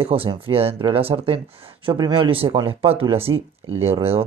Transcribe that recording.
Dejo se enfría dentro de la sartén. Yo primero lo hice con la espátula, así le